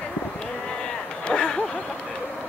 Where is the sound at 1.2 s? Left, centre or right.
Centre.